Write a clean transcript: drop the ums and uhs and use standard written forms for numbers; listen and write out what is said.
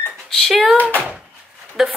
Chill the